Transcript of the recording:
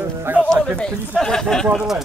Not all of it. Can you just wait for the left?